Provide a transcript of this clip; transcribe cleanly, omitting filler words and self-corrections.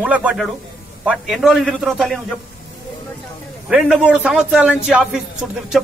మూలకు పడ్డాడు. ఎన్ని రోజులు తిరుగుతున్నావు తల్లి నువ్వు చెప్పు? 2-3 సంవత్సరాల నుంచి ఆఫీస్ చుట్టూ. చెప్పు.